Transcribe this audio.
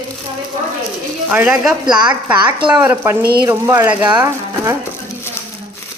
அழகாக பிளாக் பேக்லாம் வர பண்ணி ரொம்ப அழகா. ஆ.